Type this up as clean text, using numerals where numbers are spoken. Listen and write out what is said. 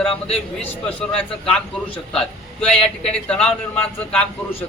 शहरामध्ये विष पसरवण्याचं काम करू शकतात किंवा या ठिकाणी तणाव निर्माणचं काम करू शकतात.